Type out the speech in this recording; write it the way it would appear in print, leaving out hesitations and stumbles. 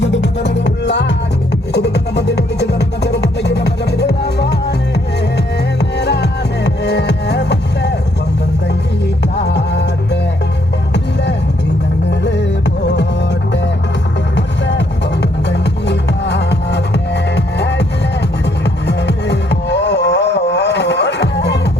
ഞങ്ങള് പോട്ടെ.